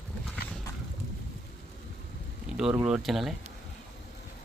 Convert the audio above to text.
ఈ డోర్ కూడా ఒరిజినలే.